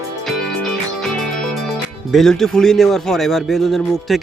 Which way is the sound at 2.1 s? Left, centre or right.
Centre.